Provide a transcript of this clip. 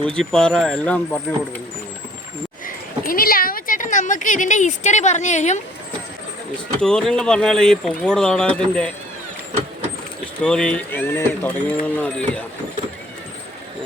സൂചിപ്പാറ എല്ലാം പറഞ്ഞു കൊടുക്കുന്നു ഞങ്ങൾ. ഇനി ലാമച്ചേട്ടൻ നമുക്ക് ഇതിന്റെ ഹിസ്റ്ററി പറഞ്ഞു തരും. ഹിസ്റ്റോറി എന്ന് പറഞ്ഞാൽ ഈ പൂക്കോട് തടാകത്തിന്റെ ഹിസ്റ്റോറി എങ്ങനെ തുടങ്ങിയതെന്ന് അറിയില്ല.